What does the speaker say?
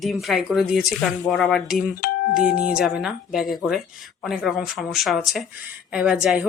ডিম ফ্রাই করে দিয়েছি, কারণ বর আবার ডিম দিয়ে নিয়ে যাবে না ব্যাগে করে, অনেক রকম সমস্যা আছে। এবার যাই হোক।